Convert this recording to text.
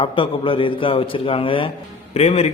Opto coupler எதுக்காக வச்சுருக்காங்க? Primary.